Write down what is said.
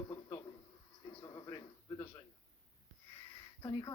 Pod tobie. Stanisław Wawryk, Wydarzenia. To nie koniec.